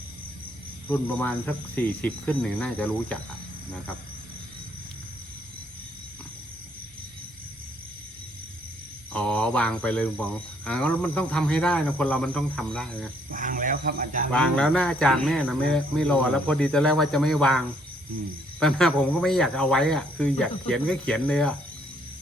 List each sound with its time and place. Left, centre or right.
0.9 s speech: centre
9.1 s speech: centre
13.3 s speech: right
14.3 s speech: centre